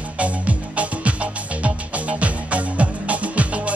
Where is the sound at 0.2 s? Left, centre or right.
Centre.